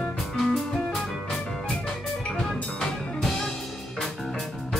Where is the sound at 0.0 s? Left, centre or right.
Centre.